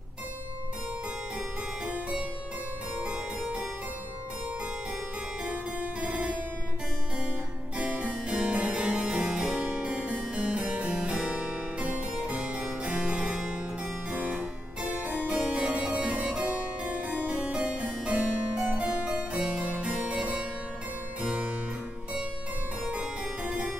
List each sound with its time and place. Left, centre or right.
5.4 s harpsichord: right
7.7 s music: right
8.3 s harpsichord: right
8.8 s music: centre
10.3 s harpsichord: right
14.3 s music: centre
14.9 s harpsichord: right
15.2 s music: right
15.9 s harpsichord: right
21.2 s music: right
22.8 s music: centre